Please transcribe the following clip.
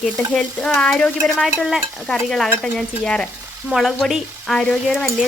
ഇട്ട് ഹെൽത്ത് ആരോഗ്യപരമായിട്ടുള്ള കറികളാകട്ടെ ഞാൻ ചെയ്യാറ്. മുളക് പൊടി ആരോഗ്യപരമല്ലേ.